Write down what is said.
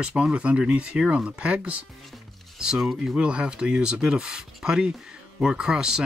Correspond with underneath here on the pegs, so you will have to use a bit of putty or cross.